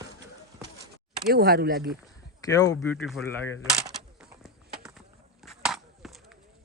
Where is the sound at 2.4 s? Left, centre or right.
Centre.